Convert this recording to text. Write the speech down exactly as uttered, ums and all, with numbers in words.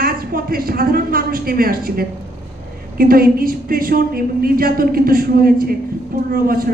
রাজপথে সাধারণ মানুষ নেমে আসছিলেন, কিন্তু এই নিষ্পেষণ এবং নির্যাতন কিন্তু শুরু হয়েছে পনেরো বছর।